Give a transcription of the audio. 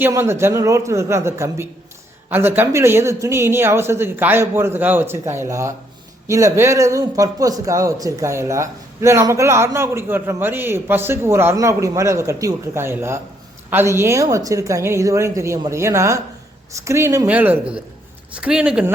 முக்கியமாக அந்த ஜன்னலோரத்தில் இருக்கிற அந்த கம்பி, அந்த கம்பியில் எது துணி இனி அவசரத்துக்கு காய போகிறதுக்காக வச்சுருக்காங்களா, இல்லை வேறு எதுவும் பர்பஸுக்காக வச்சுருக்காங்களா, இல்லை நமக்கெல்லாம் அருணாக்குடிக்கு கட்டுற மாதிரி பஸ்ஸுக்கு ஒரு அருணாக்குடி மாதிரி அதை கட்டி விட்ருக்காங்களா, அது ஏன் வச்சுருக்காங்கன்னு இதுவரையும் தெரிய மாட்டேங்குது. ஏன்னா ஸ்க்ரீனு மேலே இருக்குது, ஸ்க்ரீனுக்கு.